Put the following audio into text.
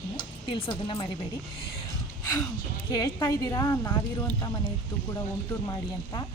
ತಿಳಿಸೋದನ್ನು ಮರಿಬೇಡಿ. ಕೇಳ್ತಾ ಇದ್ದೀರಾ ನಾವಿರುವಂಥ ಮನೆ ಇತ್ತು ಕೂಡ ಹೋಮ್ ಟೂರ್ ಮಾಡಿ ಅಂತ.